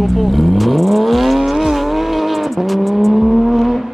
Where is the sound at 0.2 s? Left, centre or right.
Centre.